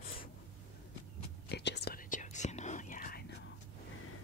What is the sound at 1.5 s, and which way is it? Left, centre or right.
Whispering, left.